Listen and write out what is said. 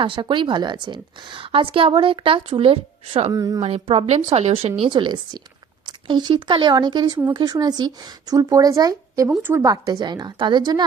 আশা করি ভালো আছেন। আজকে আবারও একটা চুলের মানে প্রবলেম সলিউশন নিয়ে চলে এসেছি। এই শীতকালে অনেকেরই মুখে শুনেছি চুল পড়ে যায় এবং চুল বাড়তে চায় না, তাদের জন্য।